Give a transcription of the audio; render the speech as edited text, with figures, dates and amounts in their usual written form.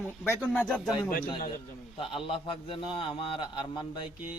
বাইতুন নাজাত জামে মসজিদ। তা আল্লাহ পাক যেন আমার আরমান ভাইকে।